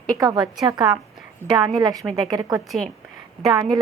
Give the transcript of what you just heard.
ఇక వచ్చాక ధాన్యలక్ష్మి దగ్గరకు వచ్చి.